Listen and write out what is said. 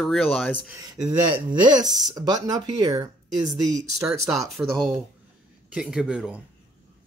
Realize that this button up here is the start-stop for the whole kit and caboodle.